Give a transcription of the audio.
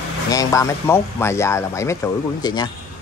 Ngang 3,1 m mà dài là 7,5 m của anh chị nha.